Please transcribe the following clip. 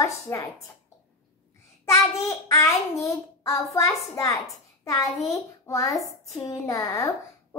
Flashlight. Daddy, I need a flashlight. Daddy wants to know.